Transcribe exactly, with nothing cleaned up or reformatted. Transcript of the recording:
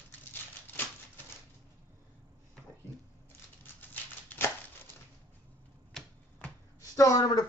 Thank you. Star number to